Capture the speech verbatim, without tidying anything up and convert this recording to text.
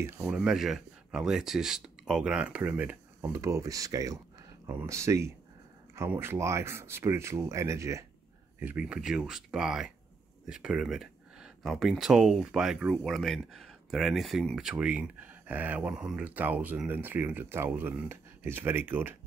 I want to measure my latest Orgonite pyramid on the Bovis scale. I want to see how much life, spiritual energy is being produced by this pyramid. Now, I've been told by a group where I'm in that anything between uh, one hundred thousand and three hundred thousand is very good.